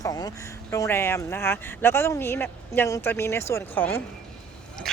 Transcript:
ของโรงแรมนะคะ แล้วก็ตรงนี้เนี่ยยังจะมีในส่วนของ